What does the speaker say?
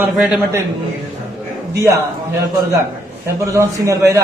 পেটে মেটে দিয়া এরপরে যাক, এরপরে যখন সিনিয়র বাইরে।